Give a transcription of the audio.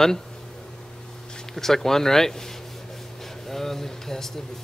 Looks like one, right? A little past it, but.